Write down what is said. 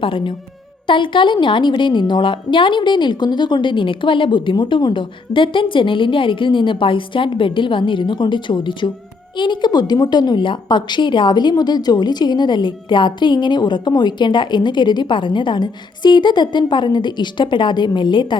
പറഞ്ഞു. തൽക്കാലം ഞാനിവിടെ നിന്നോളാം. ഞാനിവിടെ നിൽക്കുന്നത് കൊണ്ട് നിനക്ക് വല്ല ബുദ്ധിമുട്ടുമുണ്ടോ? ദത്തൻ ജനലിന്റെ അരികിൽ നിന്ന് ബൈസ്റ്റാൻഡ് ബെഡിൽ വന്നിരുന്നു കൊണ്ട് ചോദിച്ചു. എനിക്ക് ബുദ്ധിമുട്ടൊന്നുമില്ല. പക്ഷേ രാവിലെ മുതൽ ജോലി ചെയ്യുന്നതല്ലേ, രാത്രി ഇങ്ങനെ ഉറക്കമൊഴിക്കേണ്ട എന്ന് കരുതി പറഞ്ഞതാണ്. സീത ദത്തൻ പറഞ്ഞത് ഇഷ്ടപ്പെടാതെ മെല്ലെ തല